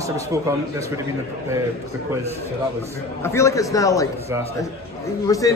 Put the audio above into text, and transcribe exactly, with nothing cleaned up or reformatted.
We spoke on this would have been the, the, the quiz, so that was. I feel like it's now like disaster. We were saying.